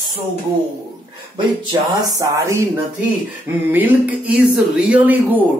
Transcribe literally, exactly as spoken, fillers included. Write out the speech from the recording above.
So good. ભાઈ, ચા સારી નથી. Milk is really good.